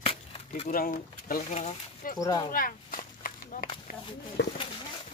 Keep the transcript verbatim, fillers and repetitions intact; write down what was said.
Iki kurang telur kurang. Kurang. Kurang.